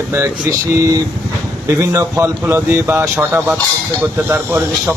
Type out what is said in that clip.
কৃষি বিভিন্ন ফল ফলাদি বা শটাবাদ করতে করতে তারপরে যে সব।